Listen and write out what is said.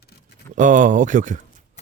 오케이, 오케이.